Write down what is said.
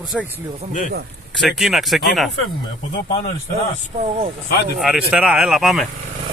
Προσέχεις λίγο, θα είμαι κοντά. Ξεκίνα, ξεκίνα. Από πού φεύγουμε, από εδώ πάνω αριστερά. Θα σας πάω εγώ. Άντε. Αριστερά, έλα πάμε.